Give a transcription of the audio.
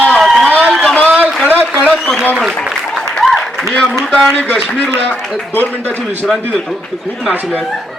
कमाल कमाल, कडक कडक परफॉर्मन्स. मी अमृता आणि गश्मीरला एक 2 मिनिटाची विश्रांती देतो, ते खूप नाचले आहेत.